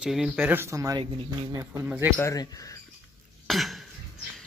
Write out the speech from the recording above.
Chilean parrots तो हमारे greenery में फुल मज़े कर रहे हैं।